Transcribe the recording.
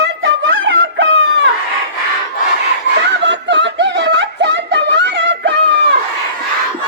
వరకు ప్రభుత్వం దిగి వచ్చేంత వరకు.